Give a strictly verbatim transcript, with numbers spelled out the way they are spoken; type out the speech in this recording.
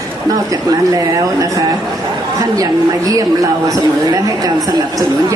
นอกจากนั้นแล้วนะคะ ท่านยังมาเยี่ยมเราเสมอและให้การสนับสนุน。